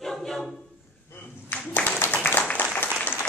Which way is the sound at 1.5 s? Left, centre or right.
Left.